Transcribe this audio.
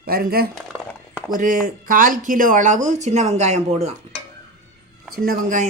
பாருங்க, ஒரு 1/4 கிலோ அளவு சின்ன வெங்காயம் போடுவோம். சின்ன வெங்காயம்.